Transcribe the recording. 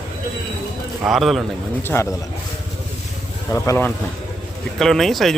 ఆడదలు ఉన్నాయి, మంచి ఆడదలు, పెలపెలమంటున్నాయి. పిక్కలు ఉన్నాయి, సైజు.